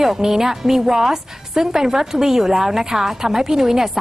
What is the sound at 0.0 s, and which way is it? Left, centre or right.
A woman's voice, centre.